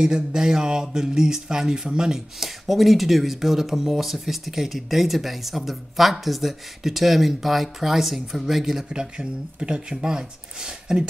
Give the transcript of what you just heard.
That they are the least value for money. What we need to do is build up a more sophisticated database of the factors that determine bike pricing for regular production bikes. And it